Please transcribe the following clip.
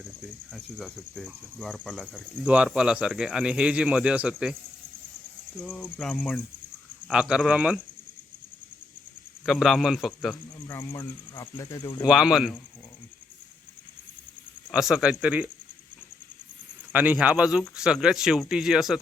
ते असेच असत ते ह्याचे द्वारपालासारखे. द्वारपालासारखे. आणि हे जे मध्ये असत ते? तो ब्राह्मण. आकार ब्राह्मण का ब्राह्मण फक्त? ब्राह्मण आपल्या काय तेवढे वामन. हो. असं काहीतरी. आणि ह्या बाजूक सगळ्यात शेवटी जी असत.